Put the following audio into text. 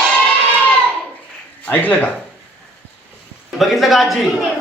ऐकलं का? बघितलं का आजी?